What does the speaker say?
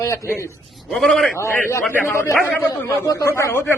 हो, बरोबर आहे. ए, वरती मारू. बस का बस तुम्ही मारू. होते ना, होते.